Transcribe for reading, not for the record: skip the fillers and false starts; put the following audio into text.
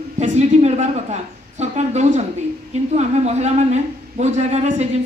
Facility ମିଳିବାର କଥା ସରକାର ଦଉଛନ୍ତି, କିନ୍ତୁ ଆମେ ମହିଳାମାନେ ବହୁତ ଜାଗାରେ ସେ ଜିନିଷ।